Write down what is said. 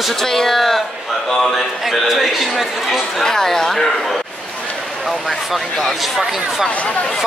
Onze twee... 2 kilometer de grond. Ja. Oh my fucking god, it's fucking, fucking,